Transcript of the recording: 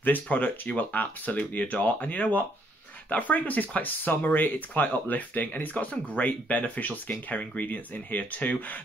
This product you will absolutely adore. And you know what? That fragrance is quite summery, it's quite uplifting, and it's got some great beneficial skincare ingredients in here too.